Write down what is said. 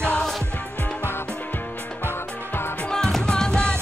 Come on, come on, let's.